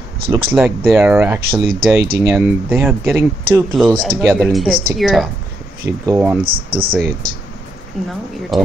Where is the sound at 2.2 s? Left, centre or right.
Centre.